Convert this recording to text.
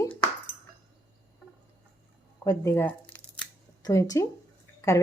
కొద్దిగా తుంచి.